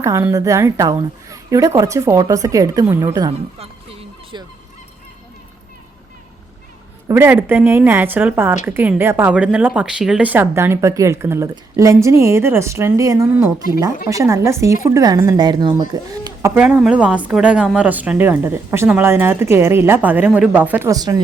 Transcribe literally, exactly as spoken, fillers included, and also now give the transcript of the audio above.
കാണുന്നതാണ് ടൗൺ. ഇവിടെ കുറച്ച് ഫോട്ടോസൊക്കെ എടുത്ത് മുന്നോട്ട് നടന്നു. ഇവിടെ അടുത്ത് തന്നെയായി നാച്ചുറൽ പാർക്കൊക്കെ ഉണ്ട്. അപ്പോൾ അവിടെ നിന്നുള്ള പക്ഷികളുടെ ശബ്ദമാണ് ഇപ്പോൾ കേൾക്കുന്നുള്ളത്. ലഞ്ചിന് ഏത് റെസ്റ്റോറൻറ്റ് എന്നൊന്നും നോക്കിയില്ല, പക്ഷെ നല്ല സീ ഫുഡ് വേണമെന്നുണ്ടായിരുന്നു നമുക്ക്. അപ്പോഴാണ് നമ്മൾ Vasco da Gama restaurant കണ്ടത്. പക്ഷെ നമ്മൾ അതിനകത്ത് കയറിയില്ല. പകരം ഒരു ബഫറ്റ് റെസ്റ്റോറൻറ്റ്.